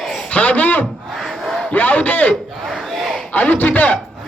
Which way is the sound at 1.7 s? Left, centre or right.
Left.